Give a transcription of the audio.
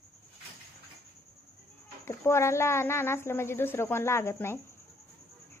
तर पोराला नाना असलं म्हणजे दुसरं कोण लागत नाही.